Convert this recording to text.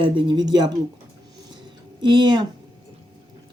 Від яблук. І